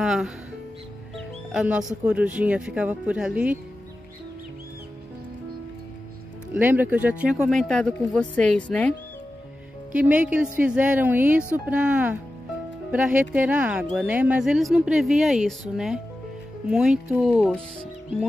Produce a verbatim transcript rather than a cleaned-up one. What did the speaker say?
A, a nossa corujinha ficava por ali. Lembra que eu já tinha comentado com vocês, né? Que meio que eles fizeram isso pra, pra reter a água, né? Mas eles não previam isso, né? Muitos,